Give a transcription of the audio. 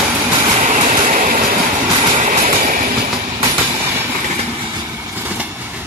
(no speech)